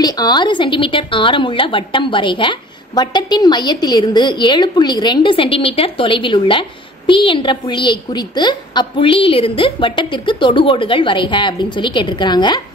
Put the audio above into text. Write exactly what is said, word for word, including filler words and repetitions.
ஆறு சென்டிமீட்டர் ஆரமுள்ள வட்டம் வரைக. வட்டத்தின் மையத்திலிருந்து ஏழு புள்ளி ரெண்டு சென்டிமீட்டர் தொலைவில் உள்ள பி என்ற புள்ளியை குறித்து அப்புள்ளியிலிருந்து வட்டத்திற்கு தொடுகோடுகள் வரைக அப்படின்னு சொல்லி கேட்டிருக்கிறாங்க.